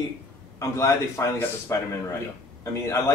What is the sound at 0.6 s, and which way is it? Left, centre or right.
A man's voice, left.